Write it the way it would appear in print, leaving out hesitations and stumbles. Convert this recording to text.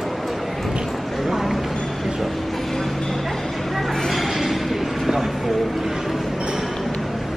There's only four.